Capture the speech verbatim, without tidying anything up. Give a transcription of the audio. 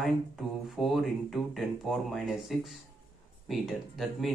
Point two four into ten power minus six meter. That means.